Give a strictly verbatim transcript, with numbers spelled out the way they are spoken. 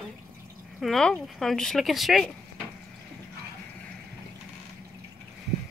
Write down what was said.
No, I'm just looking straight.